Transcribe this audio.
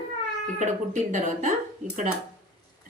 ఇక్కడ కుట్టిన తర్వాత ఇక్కడ.